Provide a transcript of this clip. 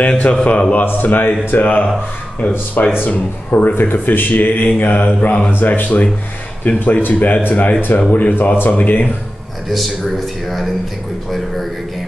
And tough loss tonight, despite some horrific officiating, the Brahmas actually didn't play too bad tonight. What are your thoughts on the game? I disagree with you. I didn't think we played a very good game.